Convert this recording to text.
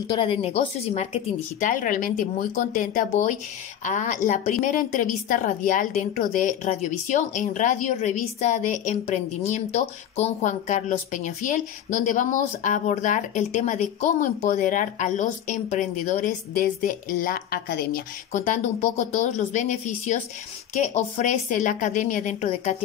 Consultora de negocios y marketing digital, realmente muy contenta. Voy a la primera entrevista radial dentro de Radiovisión en Radio Revista de Emprendimiento con Juan Carlos Peñafiel, donde vamos a abordar el tema de cómo empoderar a los emprendedores desde la academia, contando un poco todos los beneficios que ofrece la academia dentro de Katia.